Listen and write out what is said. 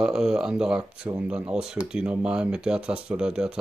andere Aktionen dann ausführt, die normal mit der Taste oder der Taste.